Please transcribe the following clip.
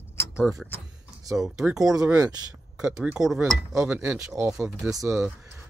Perfect. So 3/4 of an inch. Cut 3/4 of an inch off of this.